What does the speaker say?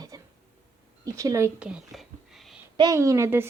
Dedim. 2 like geldi. Ben yine de.